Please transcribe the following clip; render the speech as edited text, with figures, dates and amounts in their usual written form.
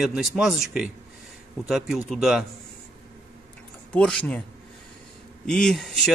Медной смазочкой, утопил туда поршни. И сейчас.